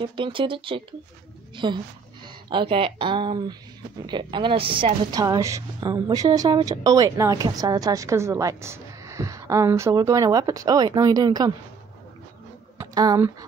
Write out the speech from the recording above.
Into the chicken. Okay, I'm gonna sabotage. What should I sabotage? Oh wait, no, I can't sabotage because of the lights. So we're going to weapons. Oh wait, no, he didn't come.